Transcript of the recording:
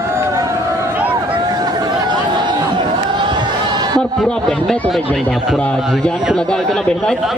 और पूरा मेहनत उन्हें जल्दा पूरा जीजान को लगा इतना मेहनत।